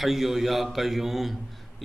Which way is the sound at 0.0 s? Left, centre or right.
Centre.